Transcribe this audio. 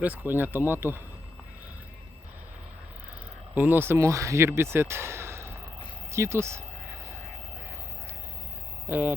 Оприскування томату. Вносимо гербіцид Тітус.